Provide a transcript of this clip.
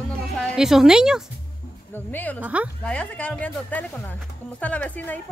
Uno no sabe. ¿Y sus niños? Los míos, los, allá se quedaron viendo tele con la, como está la vecina ahí.